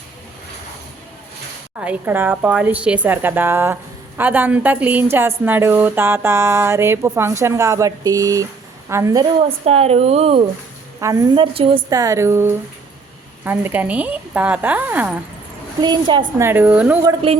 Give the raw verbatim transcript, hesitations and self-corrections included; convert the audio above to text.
ఇక్కడ పాలిష్ చేశారు కదా, అదంతా క్లీన్ చేస్తున్నాడు తాత. రేపు ఫంక్షన్ కాబట్టి అందరూ వస్తారు, అందరు చూస్తారు, అందుకని తాత క్లీన్ చేస్తున్నాడు. నువ్వు కూడా క్లీన్.